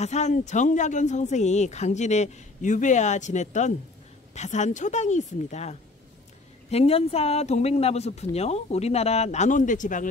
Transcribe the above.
다산 정약용 선생이 강진에 유배하 지냈던 다산 초당이 있습니다. 백련사 동백나무 숲은요, 우리나라 난온대 지방을